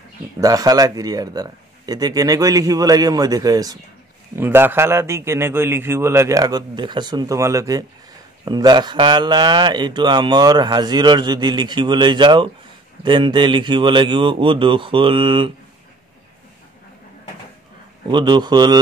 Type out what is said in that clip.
দাখালা ক্ৰিয়াৰ দ্বাৰা। এতিয়া কেনেকৈ লিখিব লাগে মই দেখাই আছো। দাখালা দি কেনেকৈ লিখিব লাগে আগত দেখাচোন তোমালোকে। দাখালা এইটো আমৰ হাজিৰৰ যদি লিখিবলৈ যাওঁ তেন্তে লিখিব লাগিব উদখুল, উদখুল।